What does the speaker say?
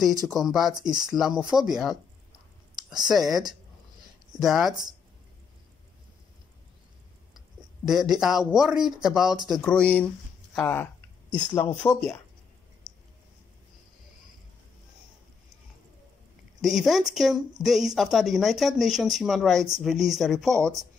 Day to Combat Islamophobia, said that they are worried about the growing Islamophobia. The event came days after the United Nations Human Rights released a report.